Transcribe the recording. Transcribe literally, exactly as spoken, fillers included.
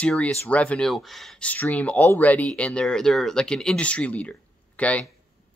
Serious revenue stream already, and they're they're like an industry leader, okay?